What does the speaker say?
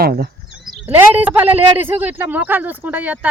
Ladies పల్లె ladies ఇట్లా మోకాలు చూసుకుంటా చేస్తారు.